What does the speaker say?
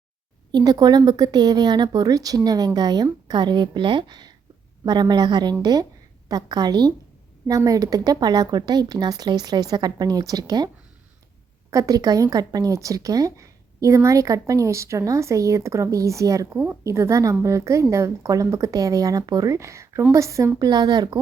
இந்த குழம்புக்கு தேவையான பொருள் சின்ன வெங்காயம், கருவேப்பிலை, வரமிளகாய் 2, தக்காளி. நம்ம எடுத்துக்கிட்ட பலாக்கொட்டை இப்படி நான் ஸ்லைஸ் ஸ்லைஸாக கட் பண்ணி வச்சுருக்கேன். கத்திரிக்காயும் கட் பண்ணி வச்சுருக்கேன். இது மாதிரி கட் பண்ணி வச்சிட்டோன்னா செய்யறதுக்கு ரொம்ப ஈஸியாக இருக்கும். இதுதான் நம்மளுக்கு இந்த குழம்புக்கு தேவையான பொருள். ரொம்ப சிம்பிளாக தான் இருக்கும்.